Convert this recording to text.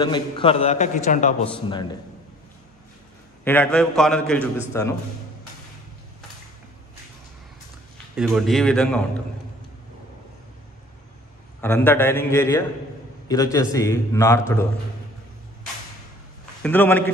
విధంగా ఇక్కడ దాకా కిచెన్ టాప్ వస్తుందండి. నేను అటువైపు కార్నర్కి వెళ్ళి చూపిస్తాను. ఇదిగోండి, ఈ విధంగా ఉంటుంది. అదంతా డైనింగ్ ఏరియా. ఇది వచ్చేసి నార్త్ డోర్. ఇందులో మనకి